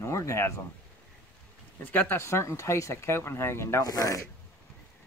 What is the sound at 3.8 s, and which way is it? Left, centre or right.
Speech, left.